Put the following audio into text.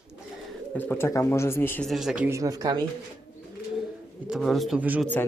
Więc poczekam, może zniesie też z jakimiś mewkami. I to po prostu wyrzucę.